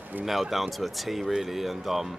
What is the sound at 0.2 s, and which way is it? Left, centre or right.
Speech, centre.